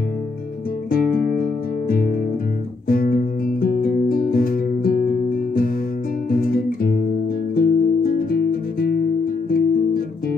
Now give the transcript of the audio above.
(no speech)